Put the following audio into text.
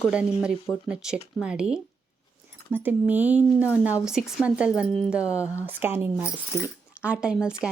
ಕೂಡ ನಿಮ್ಮ ರಿಪೋರ್ಟ್ನ ಚೆಕ್ ಮಾಡಿ. ಮತ್ತು ಮೇನ್ ನಾವು 6 ಮಂತಲ್ಲಿ ಒಂದು ಸ್ಕ್ಯಾನಿಂಗ್ ಮಾಡಿಸ್ತೀವಿ. ಆ ಟೈಮಲ್ಲಿ.